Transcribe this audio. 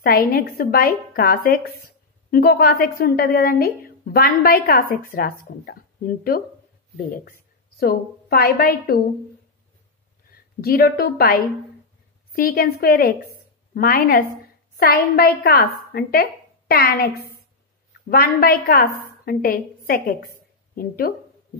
Sin x by cos x, ఇంకో cos X ఉంటుంది కదండి, 1 by cos X రాసుకుంటా into dx. So pi by 2 0 to pi secant square x minus sine by cos అంటే tan x, 1 by cos అంటే sec X into.